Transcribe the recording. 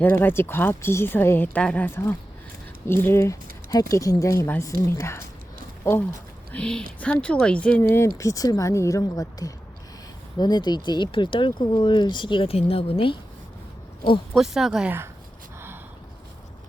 여러 가지 과학 지시서에 따라서 일을 할 게 굉장히 많습니다. 산초가 이제는 빛을 많이 잃은 것 같아. 너네도 이제 잎을 떨굴 시기가 됐나 보네. 꽃사과야.